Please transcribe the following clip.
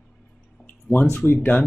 Once we've done